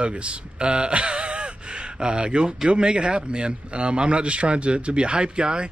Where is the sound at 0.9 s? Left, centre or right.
Right.